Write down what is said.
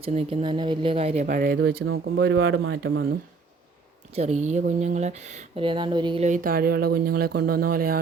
നിൽക്കുന്നത് തന്നെ വലിയ കാര്യമാണ്. പഴയത് വെച്ച് നോക്കുമ്പോൾ ഒരുപാട് മാറ്റം വന്നു. ചെറിയ കുഞ്ഞുങ്ങളെ, ഏതാണ്ട് 1 കിലോയിൽ താഴെയുള്ള കുഞ്ഞുങ്ങളെ കൊണ്ടുവന്ന പോലെയാണ്.